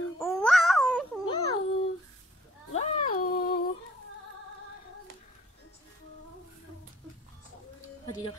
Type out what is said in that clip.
Wow. Wow.